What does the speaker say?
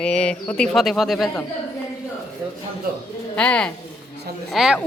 প্রতি ফদে ফদে বেজাল। হ্যাঁ।